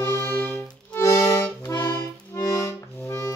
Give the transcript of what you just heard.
(no speech)